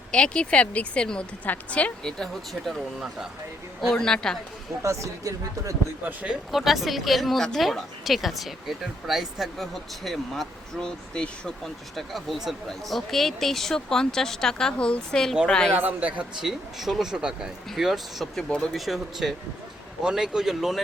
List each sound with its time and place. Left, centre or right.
0.1 s a woman's voice: centre
4.8 s speech: right
6.5 s a woman's voice: centre
11.9 s a woman's voice: centre
15.8 s speech: centre
16.4 s a woman's voice: centre
18.4 s speech: centre
18.7 s a woman's voice: centre